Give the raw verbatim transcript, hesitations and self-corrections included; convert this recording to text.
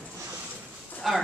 All right.